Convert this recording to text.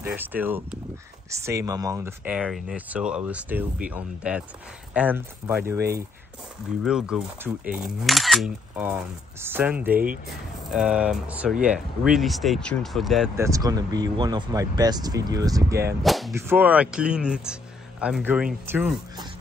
There's still the same amount of air in it, so I will still be on that. And by the way, we will go to a meeting on Sunday. So yeah, really stay tuned for that. That's gonna be one of my best videos again. Before I clean it, I'm going to